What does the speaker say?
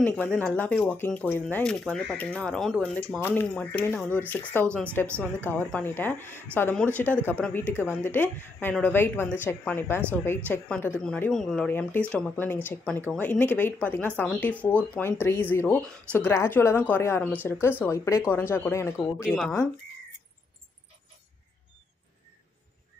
இன்றைக்கி வந்து நல்லாவே வாக்கிங் போயிருந்தேன். இன்றைக்கி வந்து பார்த்திங்கன்னா அரௌண்ட் வந்து மார்னிங் மட்டுமே நான் வந்து ஒரு 6000 ஸ்டெப்ஸ் வந்து கவர் பண்ணிட்டேன். ஸோ அதை முடிச்சுட்டு அதுக்கப்புறம் வீட்டுக்கு வந்துட்டு நான் என்னோடய வெயிட் வந்து செக் பண்ணிப்பேன். So wait check பண்ணுறதுக்கு முன்னாடி உங்களோட எம்டி ஸ்டொமக்கில் நீங்கள் செக் பண்ணிக்கோங்க. இன்றைக்கி வெயிட் பார்த்திங்கன்னா 74.30. ஸோ கிராஜுவலாக தான் குறைய ஆரம்பிச்சிருக்கு. ஸோ இப்படியே குறைஞ்சா கூட எனக்கு ஓகே தான்.